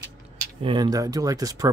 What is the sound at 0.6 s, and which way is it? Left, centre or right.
Speech, centre.